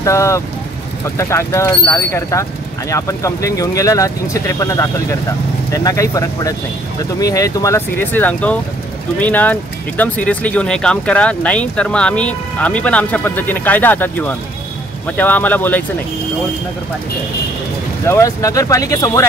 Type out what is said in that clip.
तर फक्त कागद लाल करता आणि आपण कंप्लेंट घेऊन गेलं ना, 353 दाखल करता, त्यांना काही फरक पडत नाही. तर तुम्ही हे तुम्हाला सिरियसली सांगतो, तुम्ही ना एकदम सिरियसली घेऊन हे काम करा, नाही तर मग आम्ही पण आमच्या पद्धतीने कायदा हातात घेऊ आम्ही, मग तेव्हा आम्हाला बोलायचं नाही. जवळच नगरपालिका आहे. जवळच नगरपालिकेसमोर.